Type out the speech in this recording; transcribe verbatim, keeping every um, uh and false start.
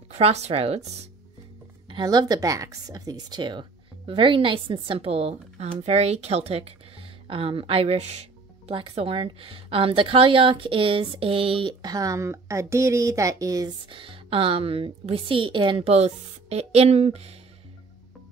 Crossroads. I love the backs of these two. Very nice and simple, um, very Celtic, um, Irish, Blackthorn. Um, the Cailleach is a, um, a deity that is, um, we see in both, in